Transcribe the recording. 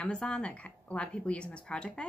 Amazon that a lot of people use them as project bags.